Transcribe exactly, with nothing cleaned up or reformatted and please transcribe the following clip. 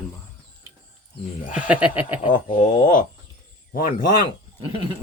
โอ้โห ฮ้อนท้อง